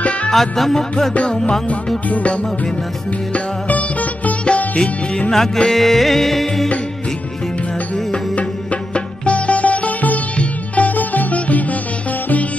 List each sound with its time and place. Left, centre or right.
0.3 s music: centre
1.1 s music: left
2.0 s music: left
3.3 s music: left
5.3 s music: centre
8.9 s music: left